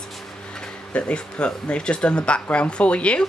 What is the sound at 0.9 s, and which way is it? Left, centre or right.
Speech, left.